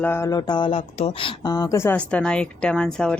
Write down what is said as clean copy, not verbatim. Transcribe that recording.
लोटावा लागतो. कसं असतं ना, एकट्या माणसावर.